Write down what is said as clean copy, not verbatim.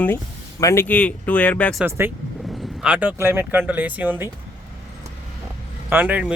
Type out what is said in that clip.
ఉంది. బండికి 2 air bags వస్తాయి. Auto climate control AC ఉంది. ఆండ్రాయిడ్.